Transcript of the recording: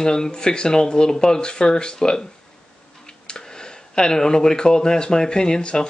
On fixing all the little bugs first, but I don't know, nobody called and asked my opinion, so.